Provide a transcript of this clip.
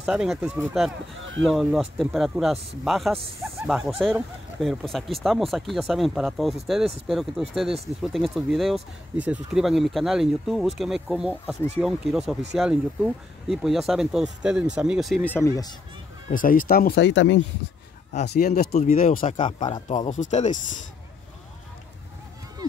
Saben, hay que disfrutar las temperaturas bajas, bajo cero, pero pues aquí estamos, aquí ya saben, para todos ustedes. Espero que todos ustedes disfruten estos videos y se suscriban en mi canal en YouTube. Búsquenme como Asunción Quiroz Oficial en YouTube. Y pues ya saben todos ustedes, mis amigos y mis amigas. Pues ahí estamos, ahí también haciendo estos videos acá para todos ustedes.